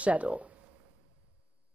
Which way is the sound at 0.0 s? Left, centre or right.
Right.